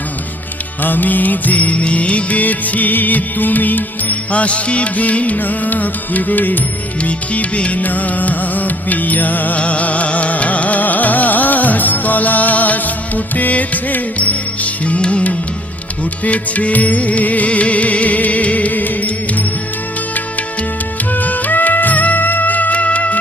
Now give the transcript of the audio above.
আমি জেনে গেছি তুমি আসিবে না ফিরে, মিটিবে না পিয়াস। পলাশ ফুটেছে, শিমুল ফুটেছে।